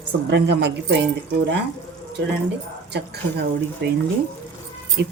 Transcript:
శుభ్రంగా మగ్గిపోయింది కూర. చూడండి, చక్కగా ఉడికిపోయింది.